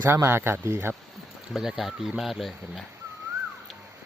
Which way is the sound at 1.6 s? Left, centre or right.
Centre.